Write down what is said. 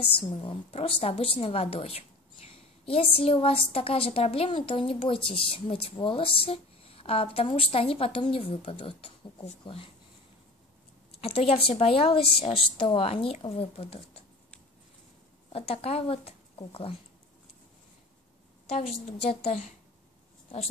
С мылом, просто обычной водой. Если у вас такая же проблема, то не бойтесь мыть волосы, потому что они потом не выпадут у куклы. А то я все боялась, что они выпадут. Вот такая вот кукла. Также где-то должна